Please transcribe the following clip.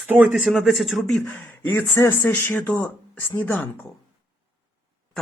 Строїтеся на 10 робіт, і це все ще до сніданку.